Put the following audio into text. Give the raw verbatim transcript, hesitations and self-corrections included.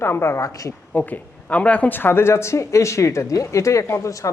আমরা রাখি। ওকে, আমরা এখন ছাদে যাচ্ছি এই সিঁড়িটা দিয়ে, এটাই একমাত্র ছাদ।